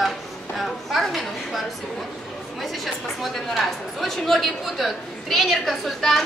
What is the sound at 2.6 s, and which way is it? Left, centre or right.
Speech, centre.